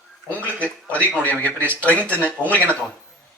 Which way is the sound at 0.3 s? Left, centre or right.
Left.